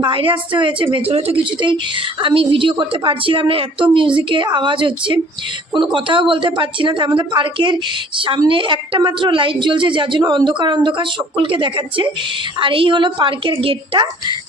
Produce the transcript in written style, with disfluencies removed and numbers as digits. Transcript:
বাইরে আসতে হয়েছে, ভেতরে তো কিছুতেই আমি ভিডিও করতে পারছিলাম না, এত মিউজিকের আওয়াজ হচ্ছে, কোনো কথাও বলতে পারছি না। তার মধ্যে পার্কের সামনে একটা মাত্র লাইট জ্বলছে, যার জন্য অন্ধকার অন্ধকার সকলকে দেখাচ্ছে। আর এই হলো পার্কের গেটটা।